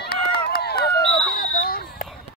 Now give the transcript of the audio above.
Go, go, go, get up, Dom.